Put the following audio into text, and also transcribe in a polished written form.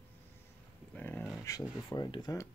Actually, before I do that,